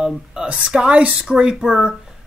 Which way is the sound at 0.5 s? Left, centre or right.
Right.